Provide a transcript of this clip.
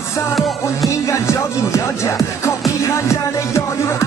사로운 인간적인 여자, 커피 한 잔에 여유를.